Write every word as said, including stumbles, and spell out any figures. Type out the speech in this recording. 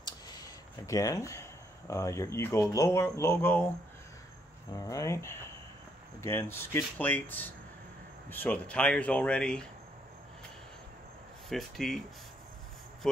Again, uh, your Eagle lower logo. All right. Again, skid plates. You saw the tires already. fifty foot.